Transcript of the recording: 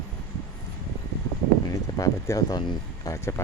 วันนี้จะพาไปเที่ยวตอนจะพา